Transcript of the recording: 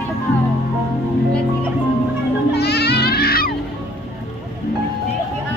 Let's see, let's see.